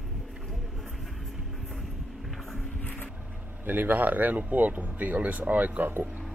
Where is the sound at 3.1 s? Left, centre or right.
Right.